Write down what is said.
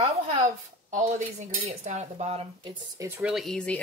I will have all of these ingredients down at the bottom. It's really easy.